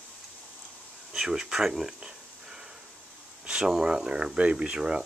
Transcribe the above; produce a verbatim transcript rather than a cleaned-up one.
She was pregnant. Somewhere out there, her babies are out.